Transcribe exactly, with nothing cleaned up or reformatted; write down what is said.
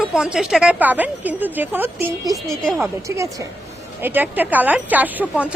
পঞ্চাশ টাকায় পাবেন, কিন্তু যে কোনো তিন পিস নিতে হবে, ঠিক আছে? এটা একটা কালার, চারশো পঞ্চাশ।